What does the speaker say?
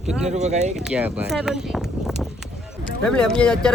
कितने रुपए का एक? ક્યાં બાત! 70. ફેમિલી, અમે અત્યારે.